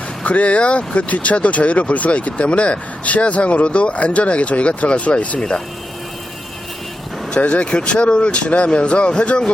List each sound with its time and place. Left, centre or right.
0.3 s speech: left
5.4 s speech: left
7.3 s speech: left